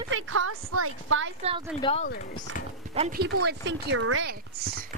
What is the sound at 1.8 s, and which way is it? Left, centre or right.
Speech, left.